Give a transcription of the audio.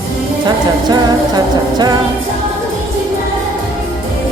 차차차 차차차.